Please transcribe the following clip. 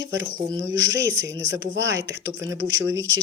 Верховною жрицею. Не забувайте, хто б ви не був, чоловік чи